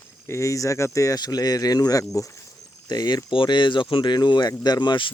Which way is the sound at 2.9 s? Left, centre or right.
Left.